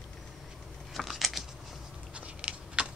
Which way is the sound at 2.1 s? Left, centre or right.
Right.